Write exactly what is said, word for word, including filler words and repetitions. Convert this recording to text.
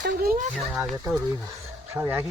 রুই মাছ। হ্যাঁ, আগেরটাও রুই মাছ, সব একই।